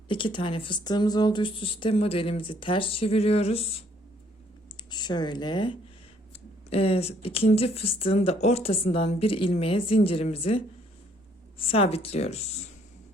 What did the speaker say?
İki tane fıstığımız oldu üst üste. Modelimizi ters çeviriyoruz. Şöyle. İkinci fıstığın da ortasından bir ilmeğe zincirimizi sabitliyoruz.